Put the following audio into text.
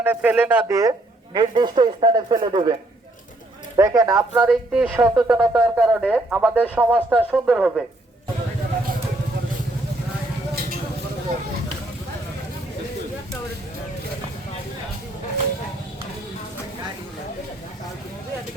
ফেলে না দিয়ে নির্দিষ্ট স্থানে ফেলে দেবেন। দেখেন, আপনার একটি সচেতনতার কারণে আমাদের সমাজটা সুন্দর হবে।